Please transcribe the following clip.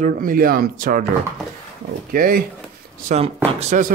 milliamp charger. Okay, some accessories.